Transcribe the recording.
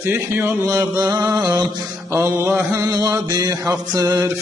Fetih yollarda Allah'ın vaadi haktır.